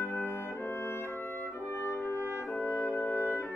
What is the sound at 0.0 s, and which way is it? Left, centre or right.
Music, left.